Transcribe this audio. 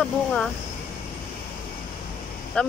Bunga.